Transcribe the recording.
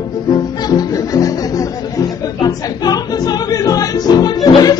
But I found that I relied so much.